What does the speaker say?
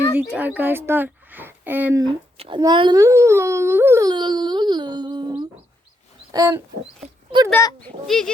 Birlikte arkadaşlar. Burada Cici.